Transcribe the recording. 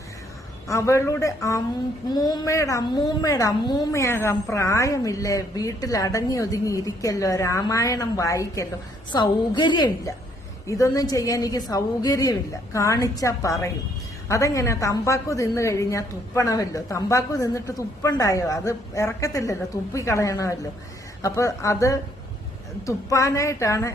അവളുടെ അമ്മൂമ്മയുടെ അമ്മൂമ്മയുടെ അമ്മൂമ്മയാകാൻ പ്രായമില്ലേ, വീട്ടിൽ അടങ്ങി ഒതുങ്ങി ഇരിക്കല്ലോ, രാമായണം വായിക്കല്ലോ, സൗകര്യമില്ല. ഇതൊന്നും ചെയ്യാൻ എനിക്ക് സൗകര്യമില്ല. കാണിച്ചാ പറയും. അതെങ്ങനെ തമ്പാക്കു തിന്നു കഴിഞ്ഞാൽ തുപ്പണമല്ലോ. തമ്പാക്കു തിന്നിട്ട് തുപ്പണ്ടായോ? അത് ഇറക്കത്തില്ലല്ലോ, തുപ്പിക്കളയണമല്ലോ. അപ്പൊ അത് തുപ്പാനായിട്ടാണ്.